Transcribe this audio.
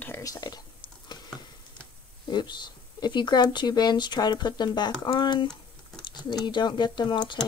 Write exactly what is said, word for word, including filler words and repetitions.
Entire side. Oops. If you grab two bands, try to put them back on so that you don't get them all tangled.